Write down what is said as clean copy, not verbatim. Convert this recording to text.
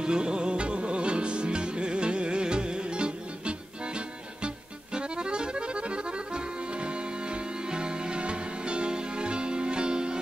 Dosije.